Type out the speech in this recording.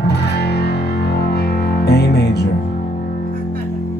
A major.